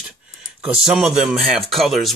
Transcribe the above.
Because some of them have colors.